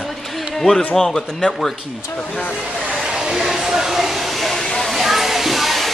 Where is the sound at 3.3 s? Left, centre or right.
Centre.